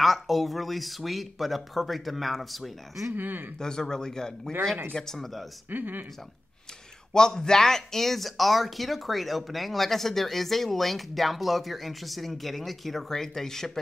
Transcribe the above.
Not overly sweet, but a perfect amount of sweetness. Mm-hmm. Those are really good. We may have to get some of those. Mm-hmm. So, well, that is our KetoKrate opening. Like I said, there is a link down below if you're interested in getting a KetoKrate. They ship